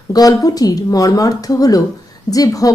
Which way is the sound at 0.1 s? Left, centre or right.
Left.